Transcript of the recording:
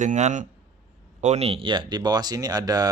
Dengan, oh nih ya, di bawah sini ada